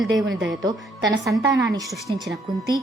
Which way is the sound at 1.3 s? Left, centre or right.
Centre.